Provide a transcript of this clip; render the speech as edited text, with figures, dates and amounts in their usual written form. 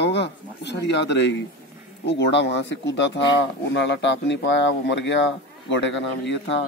होगा वो सारी याद रहेगी। वो घोड़ा वहां से कूदा था, वो नाला टाप नहीं पाया, वो मर गया, घोड़े का नाम ये था।